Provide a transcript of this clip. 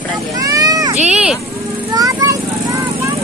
जी।